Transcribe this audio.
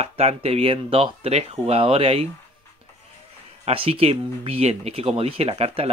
Bastante bien, 2, 3 jugadores ahí. Así que bien, es que como dije, la carta